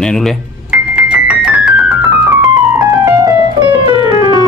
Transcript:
Ini dulu ya.